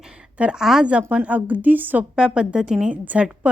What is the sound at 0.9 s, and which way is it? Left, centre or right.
A woman's voice, right.